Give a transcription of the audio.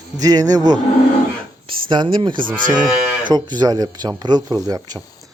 Diyeni bu. Pislendin mi kızım? Seni çok güzel yapacağım. Pırıl pırıl yapacağım.